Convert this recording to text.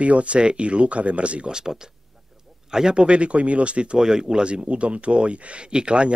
Krvopijoce i lukave mrzi Gospod. A ja po velikoj milosti tvojoj ulazim u dom tvoj i klanjam.